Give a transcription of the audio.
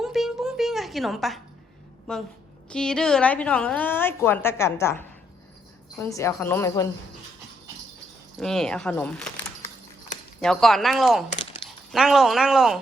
ปุ้งปิ้งปุ้งปิ้งอะกินขนมปะ เบิ่งขี้ดื้ออะไรพี่น้องเอ้ยกวนตะกันจ้ะ เพิ่นสิเอาขนมให้เพิ่น นี่เอาขนม เดี๋ยวก่อนนั่งลง นั่งลงนั่งลง